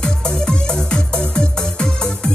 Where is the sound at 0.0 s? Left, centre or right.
Centre.